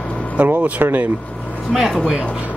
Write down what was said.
And what was her name? Samantha Whale.